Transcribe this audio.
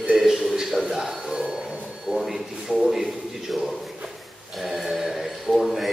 Surriscaldato, con i tifoni tutti i giorni, con